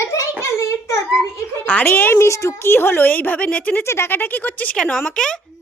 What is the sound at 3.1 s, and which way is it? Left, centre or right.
Speech, left.